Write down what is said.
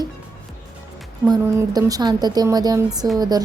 म्हणून एकदम शांततेमध्ये आमचं दर्शन.